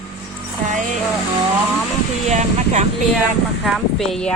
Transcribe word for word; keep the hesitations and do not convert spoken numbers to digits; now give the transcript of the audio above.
ใช้หอมกระเทียมมะขามเปียก มะขามเปียก